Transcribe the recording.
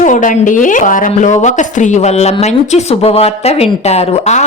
చూడండి, వారంలో ఒక స్త్రీ వల్ల మంచి శుభవార్త వింటారు. ఆ